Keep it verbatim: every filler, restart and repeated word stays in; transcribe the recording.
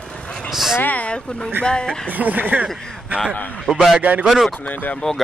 Eh, kuna ubaya. Ubaya gani? Kwani Tunaendea mboga.